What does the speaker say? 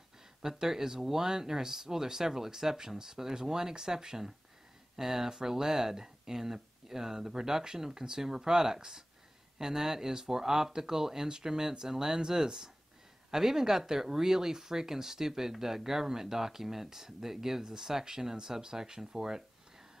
But there's several exceptions, but there's one exception for lead in the production of consumer products, and that is for optical instruments and lenses. I've even got the really freaking stupid government document that gives the section and subsection for it.